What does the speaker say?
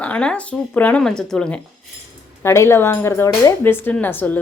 ஆனால் சூப்பரான மஞ்சத்தூளுங்க. கடையில் வாங்குறத விடவே பெஸ்ட்டுன்னு நான் சொல்லுவேன்.